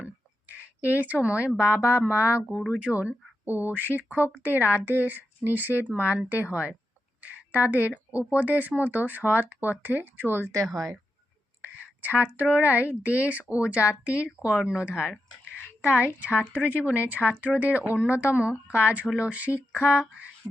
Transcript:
এই সময় বাবা মা, গুরুজন ও শিক্ষকদের আদেশ নিষেধ মানতে হয়, তাদের উপদেশ মতো সৎ পথে চলতে হয়। ছাত্ররাই দেশ ও জাতির কর্ণধার। তাই ছাত্রজীবনে ছাত্রদের অন্যতম কাজ হলো শিক্ষা।